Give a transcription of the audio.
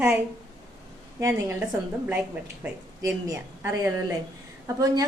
Hi, ഞാൻ നിങ്ങളുടെ സ്വന്തം ബ്ലാക്ക് ബട്ടർഫ്ലൈ രമ്യ, അറിയാലോ അല്ലേ? അപ്പോൾ ഞാൻ